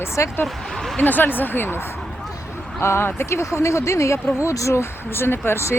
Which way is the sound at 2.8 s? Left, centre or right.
Left.